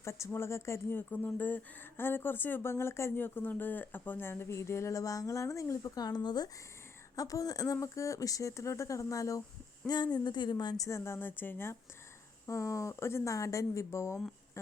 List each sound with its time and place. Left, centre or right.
0.0 s speech: left
0.9 s speech: left
9.9 s speech: left
10.8 s speech: left
12.5 s speech: left
13.3 s speech: left